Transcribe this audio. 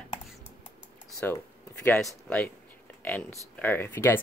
So if you guys like and or if you guys.